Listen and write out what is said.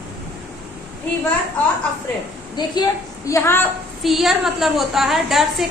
Fever और afraid. देखिए यहाँ फियर मतलब होता है डर से।